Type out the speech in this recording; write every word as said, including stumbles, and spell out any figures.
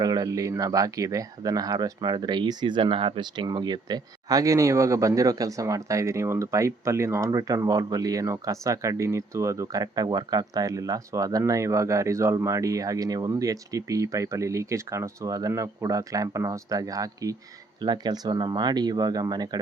ಗಳಲ್ಲಿ ಇನ್ನು ಬಾಕಿ ಇದೆ. ಅದನ್ನು ಹಾರ್ವೆಸ್ಟ್ ಮಾಡಿದ್ರೆ ಈ ಸೀಸನ್ ಹಾರ್ವೆಸ್ಟಿಂಗ್ ಮುಗಿಯುತ್ತೆ. ಹಾಗೆಯೇ ಇವಾಗ ಬಂದಿರೋ ಕೆಲಸ ಮಾಡ್ತಾ ಇದ್ದೀನಿ. ಒಂದು ಪೈಪಲ್ಲಿ ನಾನ್ ರಿಟರ್ನ್ ವಾಲ್ವಲ್ಲಿ ಏನೋ ಕಸ ಕಡ್ಡಿ ನಿಂತು ಅದು ಕರೆಕ್ಟಾಗಿ ವರ್ಕ್ ಆಗ್ತಾ ಇರಲಿಲ್ಲ. ಸೊ ಅದನ್ನು ಇವಾಗ ರಿಸಾಲ್ವ್ ಮಾಡಿ, ಹಾಗೆಯೇ ಒಂದು H D P ಪೈಪಲ್ಲಿ ಲೀಕೇಜ್ ಕಾಣಿಸ್ತು, ಅದನ್ನು ಕೂಡ ಕ್ಲ್ಯಾಂಪನ್ನು ಹೊಸದಾಗಿ ಹಾಕಿ ಎಲ್ಲ ಕೆಲಸವನ್ನು ಮಾಡಿ ಇವಾಗ ಮನೆ ಕಡೆ.